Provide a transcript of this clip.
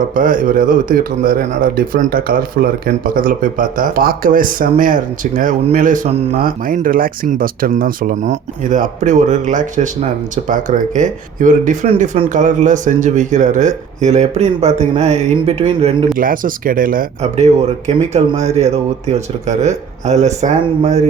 இவர் ஏதோ விற்றுக்கிட்டு இருந்தார். என்னடா டிஃப்ரெண்ட்டாக கலர்ஃபுல்லாக இருக்கேன்னு பக்கத்தில் போய் பார்த்தா பார்க்கவே செம்மையாக இருந்துச்சுங்க. உண்மையிலே சொன்னால் மைண்ட் ரிலாக்ஸிங் பஸ்டர்னு தான் சொல்லணும். இது அப்படி ஒரு ரிலாக்ஸேஷனாக இருந்துச்சு பார்க்குறதுக்கே. இவர் டிஃப்ரெண்ட் டிஃப்ரெண்ட் கலரில் செஞ்சு விற்கிறாரு. இதில் எப்படின்னு பார்த்தீங்கன்னா இன்பிட்வீன் ரெண்டு கிளாஸஸ்க்கு இடையில அப்படியே ஒரு கெமிக்கல் மாதிரி ஏதோ ஊற்றி வச்சுருக்காரு. அதில் சாண்ட் மாதிரி.